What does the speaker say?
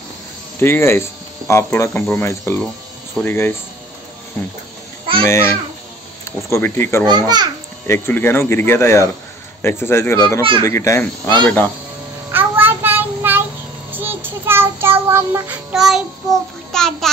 ठीक है गाइस, आप थोड़ा कंप्रोमाइज़ कर लो, सॉरी गाइस, मैं उसको भी ठीक करवाऊँगा। एक्चुअली क्या ना, वो गिर गया था यार, एक्सरसाइज कर रहा था ना सुबह की टाइम। हाँ बेटा।